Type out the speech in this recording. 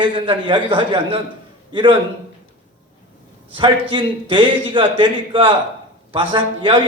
된다는 이야기도 하지 않는 이런 살찐 돼지가 되니까 바삭 야위.